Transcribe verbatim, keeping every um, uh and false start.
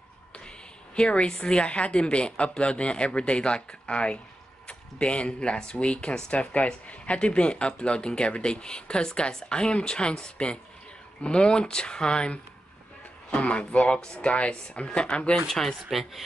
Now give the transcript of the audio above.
Here recently, I hadn't been uploading every day like I been last week and stuff, guys. Hadn't been uploading every day because, guys, I am trying to spend more time on my vlogs, guys. I'm, I'm gonna try and spend